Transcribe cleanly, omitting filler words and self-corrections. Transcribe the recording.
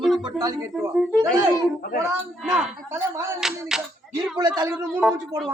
போட்டு தாலி கட்டுவா. டேய், போடா. என்ன? தலை மாலை நின்னு நிக்க. இருப்புல தாலி கட்டு மூணு முடிச்சு போடுவான்.